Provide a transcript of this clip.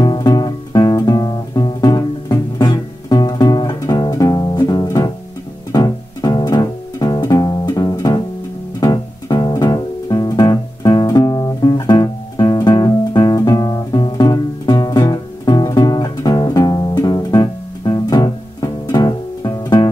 (no speech)